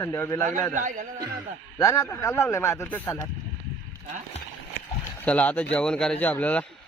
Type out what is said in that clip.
थंडी बी लागल्या आता. जा ना आता, काल लावलंय माझं ते चालत. चला, आता जेवण करायचे आपल्याला.